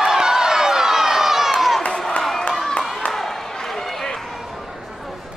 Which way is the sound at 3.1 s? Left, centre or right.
Centre.